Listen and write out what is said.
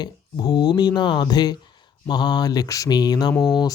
ഭൂമിനാഥേ Mahalakshmi Namo.